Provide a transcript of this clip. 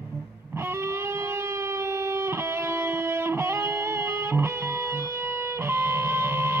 (no speech)